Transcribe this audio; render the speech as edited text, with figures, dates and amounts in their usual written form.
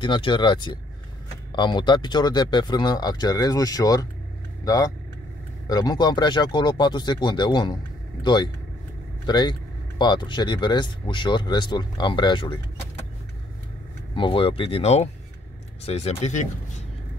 Din accelerație. Am mutat piciorul de pe frână, accelerez ușor, da? Rămân cu ambreiajul acolo 4 secunde. 1, 2, 3, 4 și eliberez ușor restul ambreiajului. Mă voi opri din nou, să exemplific.